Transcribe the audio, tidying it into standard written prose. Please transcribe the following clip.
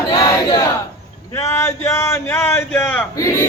न्याय द्या, न्याय द्या.